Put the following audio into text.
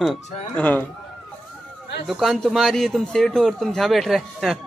हाँ। दुकान तुम्हारी है, तुम सेठ हो और तुम जहाँ बैठ रहे।